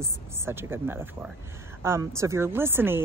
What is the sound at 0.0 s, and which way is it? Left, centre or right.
A woman's voice, centre.